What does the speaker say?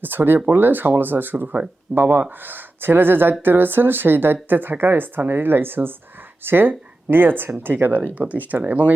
ছড়িয়ে পড়লে সমালোচনা শুরু হয়। বাবা ছেলে যে দায়িত্বে রয়েছেন সেই দায়িত্বে থাকা স্থানেরই লাইসেন্স সে নিয়েছেন ঠিকাদারি প্রতিষ্ঠানে এবং।